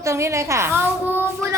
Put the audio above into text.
ตรงนี้เลยค่ะ เอาบูบู